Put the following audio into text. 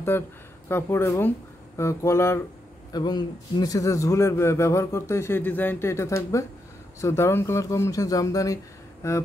কাপড় এবং কলার এবং নিচে যে ঝুলের ব্যবহার করতে হয় সেই ডিজাইনটা এটা থাকবে। সো দারুণ কালার কম্বিনেশন জামদানি।